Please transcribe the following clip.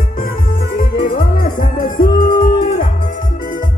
Y llegó la sabrosura.